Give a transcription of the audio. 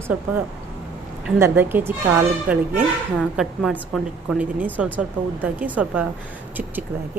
ಸ್ವಲ್ಪ ಒಂದು ಅರ್ಧ ಕೆಜಿ ಕಾಳುಗಳಿಗೆ ಕಟ್ ಮಾಡಿಸ್ಕೊಂಡು ಇಟ್ಕೊಂಡಿದ್ದೀನಿ. ಸ್ವಲ್ಪ ಸ್ವಲ್ಪ ಉದ್ದಾಗಿ, ಸ್ವಲ್ಪ ಚಿಕ್ಕ ಚಿಕ್ಕದಾಗಿ.